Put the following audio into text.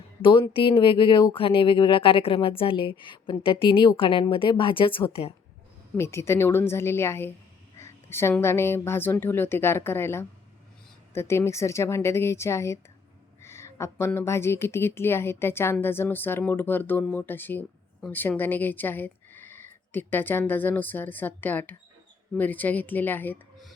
2-3 वेगवेगळे उखाणे वेगवेगळ्या कार्यक्रमात झाले, पण त्या तिन्ही उखाण्यांमध्ये भाज्याच होत्या. मेथी तर निवडून झालेली आहे. शेंगदाणे भाजून ठेवले होते गार करायला, तर ते मिक्सरच्या भांड्यात घ्यायचे आहेत. आपण भाजी किती घेतली आहे त्याच्या अंदाजानुसार मूठभर 2 मूठ अशी शेंगदाणे घ्यायचे आहेत. तिखटाच्या अंदाजानुसार 7 ते 8 मिरच्या घेतलेल्या आहेत.